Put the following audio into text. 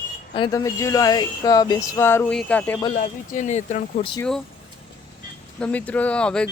અને તમે જોઈ લો, આ એક બેસવારું એક આ ટેબલ આવ્યું છે ને ત્રણ ખુરશીઓ. તો મિત્રો, હવે.